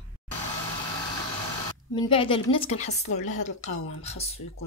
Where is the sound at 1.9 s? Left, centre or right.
Centre.